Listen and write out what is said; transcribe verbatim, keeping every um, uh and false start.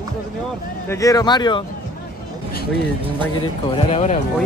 Te quiero, Mario. Oye, ¿no va a querer cobrar ahora?